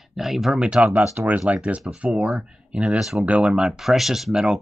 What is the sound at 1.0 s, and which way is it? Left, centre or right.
Speech, right.